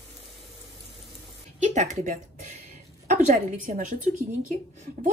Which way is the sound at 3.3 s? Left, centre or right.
Right.